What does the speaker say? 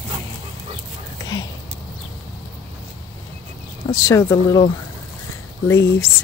Okay. I'll show the little leaves.